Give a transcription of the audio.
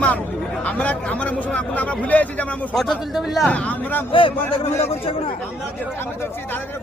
আমরা মুসলমান, এখন আমরা ভুলে গেছি যে আমরা মুসলমান। আমরা দেখছি দাঁড়িয়ে।